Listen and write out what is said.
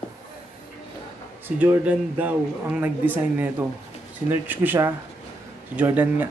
Si Jordan daw ang nag-design nito. Sinearch ko siya. Si Jordan nga.